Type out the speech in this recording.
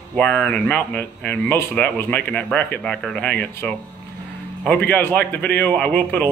wiring and mounting it, and most of that was making that bracket back there to hang it. So I hope you guys liked the video. I will put a